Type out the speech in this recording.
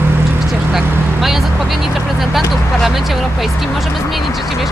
Oczywiście, że tak. Mając odpowiednich reprezentantów w Parlamencie Europejskim, możemy zmienić życie mieszkańców.